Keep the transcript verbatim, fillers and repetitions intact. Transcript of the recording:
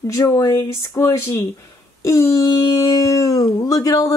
Joy Squishy. Ew! Look at all the